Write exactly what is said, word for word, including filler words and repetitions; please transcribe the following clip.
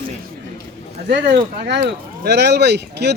যে যাই হোক, আগে হোক। এ রাহেল ভাই কি?